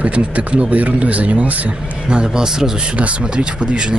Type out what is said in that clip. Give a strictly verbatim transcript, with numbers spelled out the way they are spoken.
Поэтому так много ерундой занимался. Надо было сразу сюда смотреть в подвижное.